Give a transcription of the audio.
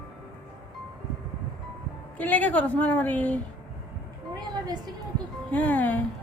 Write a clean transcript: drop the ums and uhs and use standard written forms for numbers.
কি লেগে করস মারামারি? হ্যাঁ।